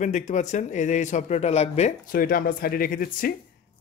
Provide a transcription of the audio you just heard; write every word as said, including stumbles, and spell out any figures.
দেখতে পাচ্ছেন এই যে এই সফটওয়্যারটা লাগবে। সো এটা আমরা সাইডে রেখে দিচ্ছি।